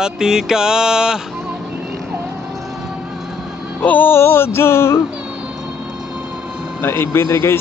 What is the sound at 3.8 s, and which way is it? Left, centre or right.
Music, left.